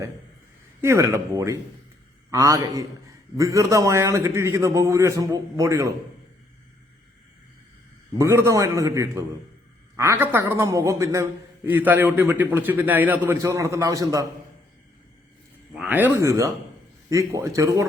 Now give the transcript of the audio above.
ഇവരുടെ ബോഡി ആകെ വികൃതമായാണ് കിട്ടിയിരിക്കുന്ന. ബഹുഭൂരിപക്ഷം ബോഡികളും വികൃതമായിട്ടാണ് കിട്ടിയിട്ടുള്ളത്. ആകെ തകർന്ന മുഖം പിന്നെ ഈ തലയോട്ടി വെട്ടിപ്പൊളിച്ച് പിന്നെ അതിനകത്ത് പരിശോധന നടത്തേണ്ട ആവശ്യം എന്താ? വയറ് കീറുക, ഈ ചെറുകുട.